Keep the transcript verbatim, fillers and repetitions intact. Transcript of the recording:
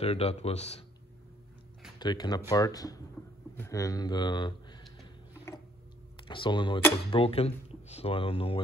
There, that was taken apart and the solenoid was broken, so I don't know.